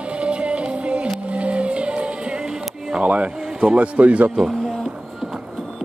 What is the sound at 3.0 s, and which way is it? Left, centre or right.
Speech, right.